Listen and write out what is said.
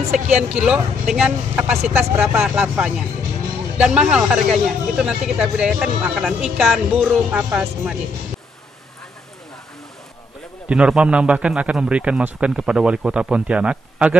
Sekian kilo dengan kapasitas berapa larvanya dan mahal harganya. Itu nanti kita budayakan makanan ikan, burung, apa semua dia. Tinorma menambahkan akan memberikan masukan kepada Wali Kota Pontianak agar